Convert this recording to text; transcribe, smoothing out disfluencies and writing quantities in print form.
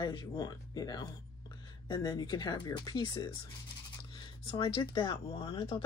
As you want, you know, and then you can have your pieces. So I did that one. I thought